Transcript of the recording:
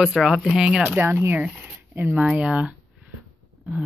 I'll have to hang it up down here in my